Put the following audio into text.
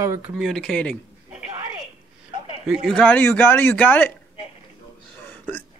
Communicating. I got it. Okay. You got it? You got it? You got it?